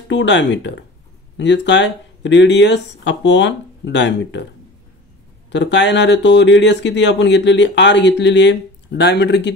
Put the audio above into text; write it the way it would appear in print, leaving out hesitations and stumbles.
To diameter म्हणजेच काय? Radius upon diameter. तर काय येणार आहे तो? रेडियस किती आपण घेतलेली? आर घेतलेली आहे. डायमीटर किती?